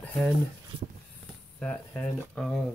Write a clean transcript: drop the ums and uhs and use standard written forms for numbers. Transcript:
Head, fat head of.